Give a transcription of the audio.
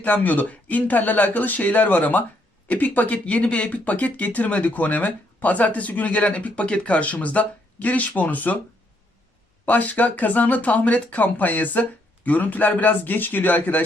Eklenmiyordu. Inter'le alakalı şeyler var ama. Epic paket, yeni bir Epic paket getirmedi Konami. Pazartesi günü gelen Epic paket karşımızda. Giriş bonusu. Başka kazanı tahmin et kampanyası. Görüntüler biraz geç geliyor arkadaşlar.